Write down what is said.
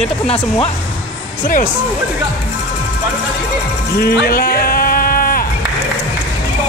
Itu kena semua? Serius? Gua juga baru kali ini. Gila.